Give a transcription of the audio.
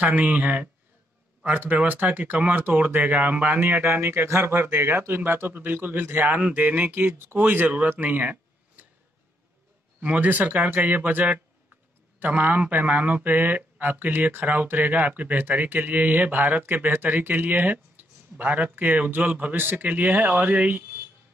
नहीं है, अर्थव्यवस्था की कमर तोड़ देगा, अंबानी अडानी का घर भर देगा, तो इन बातों पर बिल्कुल भी ध्यान देने की कोई ज़रूरत नहीं है। मोदी सरकार का ये बजट तमाम पैमानों पे आपके लिए खरा उतरेगा, आपकी बेहतरी के लिए ही है, भारत के बेहतरी के लिए है, भारत के उज्जवल भविष्य के लिए है। और यही।